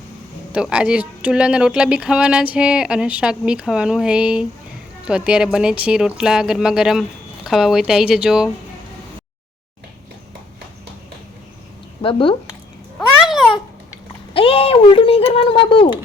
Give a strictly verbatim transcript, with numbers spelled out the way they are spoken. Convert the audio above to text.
તો આજે ચૂલાના રોટલા બી ખાવાના છે અને શાક બી ખાવાનું હે. તો અત્યારે બને છે રોટલા ગરમા ગરમ, ખાવા હોય તો આવી જજો. બાબુ, એ ઉલટું નહીં કરવાનું બાબુ.